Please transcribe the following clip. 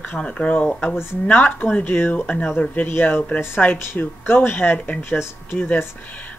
Comic Girl. I was not going to do another video, but I decided to go ahead and just do this.